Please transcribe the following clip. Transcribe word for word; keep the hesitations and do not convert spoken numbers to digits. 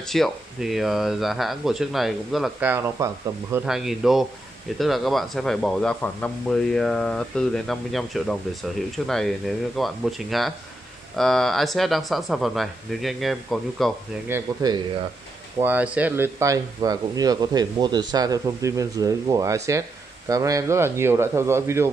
Triệu thì uh, giá hãng của chiếc này cũng rất là cao, nó khoảng tầm hơn hai nghìn đô, thì tức là các bạn sẽ phải bỏ ra khoảng năm mươi tư đến năm mươi lăm triệu đồng để sở hữu chiếc này nếu như các bạn mua chính hãng. À, i xê ét đang sẵn sản phẩm này, nếu như anh em có nhu cầu thì anh em có thể uh, qua i xê ét lên tay và cũng như là có thể mua từ xa theo thông tin bên dưới của i xê ét. Cảm ơn em rất là nhiều đã theo dõi video.